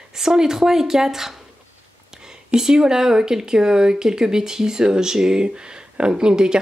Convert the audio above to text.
Sans les 3 et 4. Ici, voilà, quelques bêtises. J'ai des